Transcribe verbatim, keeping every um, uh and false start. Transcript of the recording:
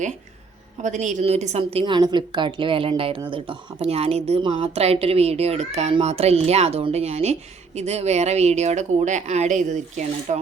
അപ്പോൾ അതിന് ഇരുന്നൂറ്റി സംതിങ് ആണ് ഫ്ലിപ്കാർട്ടിൽ വില ഉണ്ടായിരുന്നത് കേട്ടോ. അപ്പോൾ ഞാനിത് മാത്രമായിട്ടൊരു വീഡിയോ എടുക്കാൻ മാത്രമില്ല, അതുകൊണ്ട് ഞാൻ ഇത് വേറെ വീഡിയോയുടെ കൂടെ ആഡ് ചെയ്തിരിക്കുകയാണ് കേട്ടോ.